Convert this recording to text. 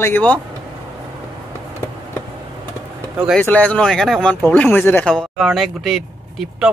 লাগিব। তো গাড়ী চলাই আছোঁ ন, সেইকাৰণে অকণমান প্ৰব্লেম হৈছে দেখাবৰ কাৰণে। গোটেই টিপটপ।